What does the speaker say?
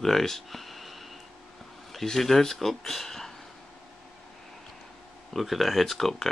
Guys. You see the head sculpt? Look at that head sculpt, guys.